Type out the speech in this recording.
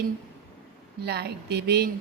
Like দেবেন।